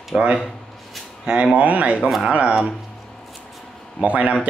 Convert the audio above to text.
Rồi hai món này có mã là 125.